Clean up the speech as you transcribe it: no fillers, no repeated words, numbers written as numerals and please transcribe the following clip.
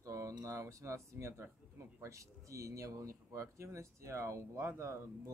Что на 18 метрах, ну, почти не было никакой активности, а у Влада был.